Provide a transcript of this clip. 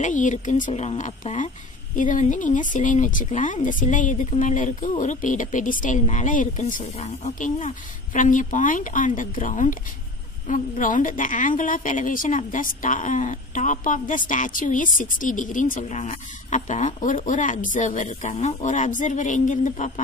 இருக்குன்னு சொல்கிறாங்க. அப்போ இதை வந்து நீங்கள் சிலைன்னு வச்சுக்கலாம். இந்த சிலை எதுக்கு மேலே இருக்குது? ஒரு பெடிஸ்டைல் மேலே இருக்குன்னு சொல்கிறாங்க. ஓகேங்களா? From a point on the ground, the angle of elevation of the top of the statue is 60 டிகிரின்னு சொல்கிறாங்க. அப்போ ஒரு அப்சர்வர் இருக்காங்க. ஒரு அப்சர்வர் எங்கேருந்து பார்ப்பாங்க?